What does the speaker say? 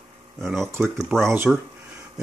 And I'll click the browser.